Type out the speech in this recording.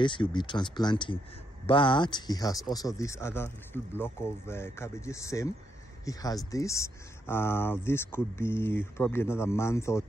He'll be transplanting, but he has also this other little block of cabbages. Same, he has this. This could be probably another month or